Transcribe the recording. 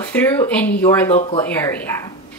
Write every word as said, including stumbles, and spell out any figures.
Through in your local area.